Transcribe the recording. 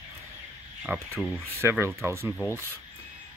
up to several thousand volts.